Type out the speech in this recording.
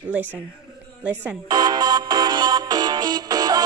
Listen. Listen.